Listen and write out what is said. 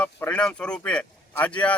પરિણામ સ્વરૂપે આજે આ